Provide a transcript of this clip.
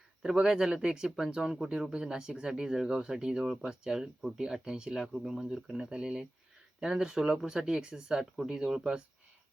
तर बघायचं झालं तर 155 कोटी रुपये नाशिकसाठी, जळगावसाठी जवळपास 4 कोटी 88 लाख रुपये मंजूर करण्यात आलेले आहेत. त्यानंतर सोलापूरसाठी 160 कोटी जवळपास.